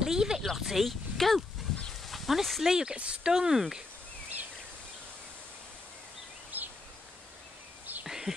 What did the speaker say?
Leave it, Lottie. Go. Honestly, you'll get stung.